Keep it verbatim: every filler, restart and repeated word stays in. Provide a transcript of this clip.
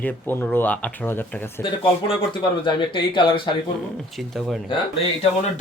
পনেরো আঠারো হাজার টাকা সেট। এটা কল্পনা করতে পারবে যে আমি একটা এই কালারের শাড়ি পরবো? চিন্তা করেনি। হ্যাঁ, মানে এটা মনে হয়।